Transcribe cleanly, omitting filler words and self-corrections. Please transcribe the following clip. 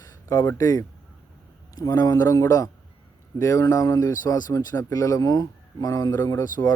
కాబట్టి మనమందరం కూడా దేవుని నామనందు విశ్వాసం ఉంచిన పిల్లలము, మనమందరం కూడా సువార్త.